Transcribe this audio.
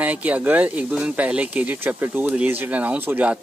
है कि अगर एक दो दिन पहले KGF chapter 2 release date announce हो जाती।